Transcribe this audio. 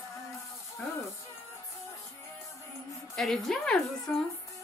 Oh. Elle est bien la chanson.